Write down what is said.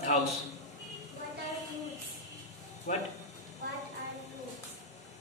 House. What are fruits? What? What are fruits?